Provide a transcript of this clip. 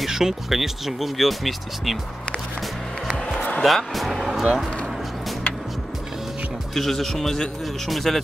И шумку, конечно же, будем делать вместе с ним. Да? Да. Конечно. Ты же за шумоизоляцию.